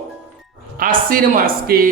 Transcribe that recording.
আশ্বিন মাসকে।